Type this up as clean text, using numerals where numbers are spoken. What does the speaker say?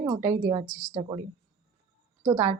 ওটাই দেওয়ার চেষ্টা করি। তো তার।